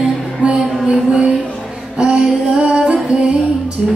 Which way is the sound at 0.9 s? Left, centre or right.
Right.